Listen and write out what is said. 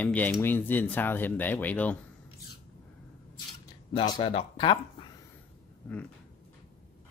Em về nguyên zin sao thì em để vậy luôn. Đọt là đọt thấp.